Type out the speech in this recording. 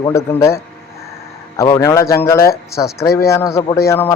കൊണ്ടിരിക്കുന്നുണ്ട്. അപ്പോൾ നമ്മളെ ചങ്കളെ സബ്സ്ക്രൈബ് ചെയ്യാനോ സപ്പോർട്ട് ചെയ്യാനോ.